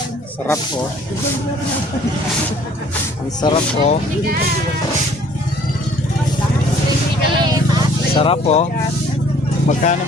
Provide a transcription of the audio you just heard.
Sarap oh. Ang sarap oh. Sarap oh. Magkano?